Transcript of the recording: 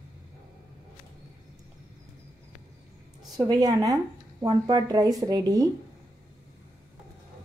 சுவையான one pot rice ready.